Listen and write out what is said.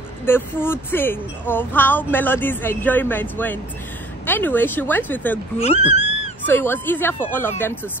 The full thing of how Melody's enjoyment went. Anyway, she went with a group, so it was easier for all of them to